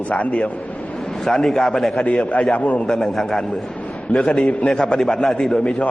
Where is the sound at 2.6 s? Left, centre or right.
Left.